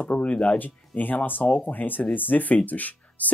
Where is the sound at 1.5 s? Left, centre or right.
Left.